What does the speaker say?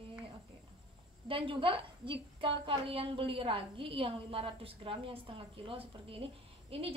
Oke. Dan juga jika kalian beli ragi yang 500 gram, yang setengah kilo seperti ini.